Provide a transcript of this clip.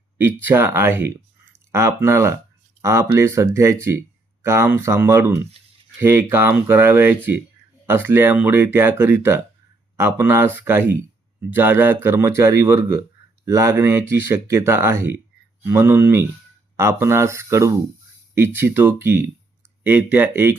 इच्छा आहे. आपणाला आपले सध्याचे काम सांभाळून हे काम करावयाचे असल्यामुळे त्याकरिता आपणास काही जादा कर्मचारीवर्ग लागण्याची शक्यता आहे. म्हणून मी आपणास कळवू इच्छितो की येत्या एक.